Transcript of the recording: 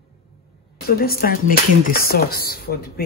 So let's start making the sauce for the.